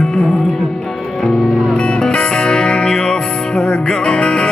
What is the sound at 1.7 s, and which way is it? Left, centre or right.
Music, centre.